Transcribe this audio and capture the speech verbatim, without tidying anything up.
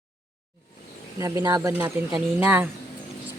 Na binabad natin kanina.